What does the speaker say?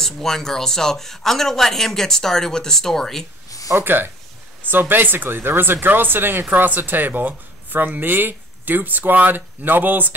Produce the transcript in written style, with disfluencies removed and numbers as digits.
One girl. So I'm gonna let him get started with the story. Okay. So basically, there was a girl sitting across the table from me, Dupe Squad, Nubbles,